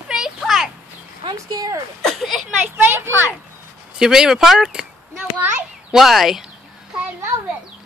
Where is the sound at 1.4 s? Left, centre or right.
Right.